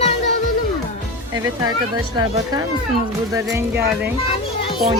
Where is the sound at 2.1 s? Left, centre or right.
Centre.